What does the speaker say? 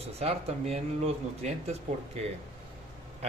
Procesar también los nutrientes porque